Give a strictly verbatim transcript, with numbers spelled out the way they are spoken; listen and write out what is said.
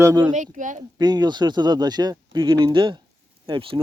Ömür Yemek ver. bin yıl sırtı da taşı, bir gün indi hepsini.